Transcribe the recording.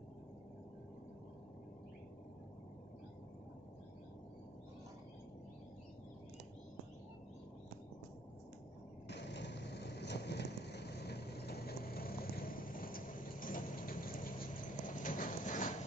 (no speech)